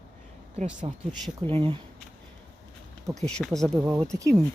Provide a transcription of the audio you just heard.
Краса. Тут ще Коляня поки що позабивав отакі. Він.